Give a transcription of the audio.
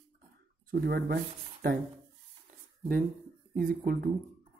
So divide by time, then is equal to.